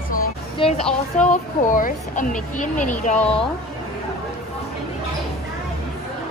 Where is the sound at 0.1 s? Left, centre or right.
Centre.